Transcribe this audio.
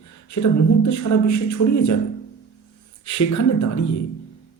সেটা মুহূর্তে সারা বিশ্বে ছড়িয়ে যাবে। সেখানে দাঁড়িয়ে।